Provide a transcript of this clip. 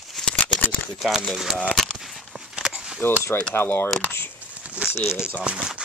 But just to kind of illustrate how large this is, I'm